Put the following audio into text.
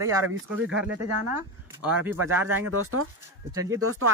यार अभी इसको भी घर लेते जाना और अभी बाजार जाएंगे दोस्तों। तो चलिए दोस्तों।